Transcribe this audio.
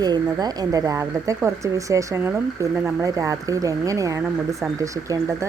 ചെയ്യുന്നത് എന്റെ രാവിലത്തെ കുറച്ച് വിശേഷങ്ങളും പിന്നെ നമ്മൾ രാത്രിയിൽ എങ്ങനെയാണ് മുടി സംരക്ഷിക്കേണ്ടത്.